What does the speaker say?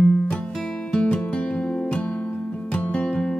(no speech)